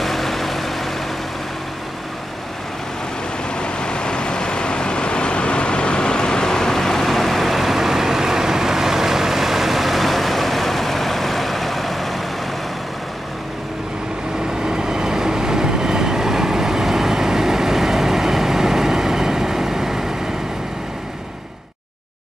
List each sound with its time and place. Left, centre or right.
0.0 s vehicle: centre
3.5 s vehicle: left; by 12.2 s centre
14.6 s vehicle: right